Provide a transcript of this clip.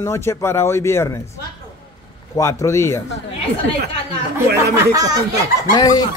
Noche para hoy viernes. 4 días. Eso, mexicana. Buena mexicana.